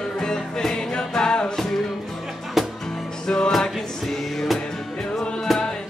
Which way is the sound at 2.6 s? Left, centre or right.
Centre.